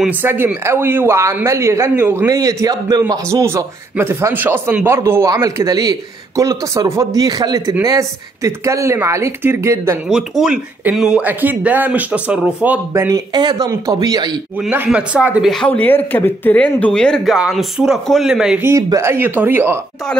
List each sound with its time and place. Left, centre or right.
0.2 s speech: right
2.2 s speech: right
3.3 s speech: right
5.3 s speech: right
10.0 s speech: centre
11.2 s speech: right
13.1 s speech: right
13.7 s speech: right
14.9 s speech: centre
15.6 s speech: centre
17.4 s speech: centre
18.3 s speech: centre
18.8 s speech: right
19.0 s speech: right